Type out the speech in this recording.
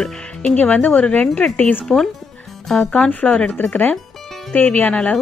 இங்கே வந்து ஒரு 2.5 டீஸ்பூன் கார்ன்ஃப்ளவர் எடுத்துருக்கிறேன். தேவையான அளவு.